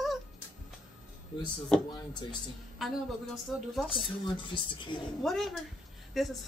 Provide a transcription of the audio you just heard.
This is a wine tasting. I know, but we're gonna still do vodka. Still unsophisticated. Whatever. This is.